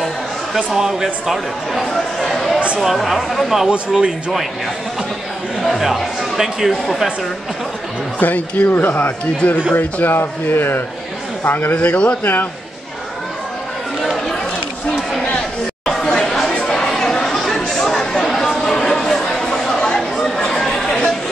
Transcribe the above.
That's how I get started. Yeah. So I don't know, I was really enjoying. Yeah. Yeah. Thank you, Professor. Thank you, Rock. You did a great job here. I'm going to take a look now.